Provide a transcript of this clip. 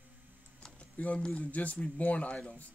We're gonna be using just reborn items.